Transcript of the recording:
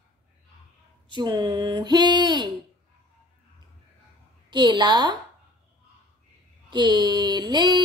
चूहे, केला, केले।